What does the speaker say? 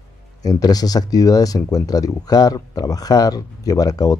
Entre esas actividades se encuentra dibujar, trabajar, llevar a cabo